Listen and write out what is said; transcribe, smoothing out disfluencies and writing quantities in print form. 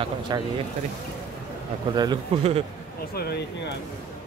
Aku nak cari tadi. Aku dah lupa.